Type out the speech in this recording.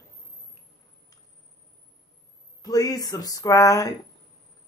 Please subscribe.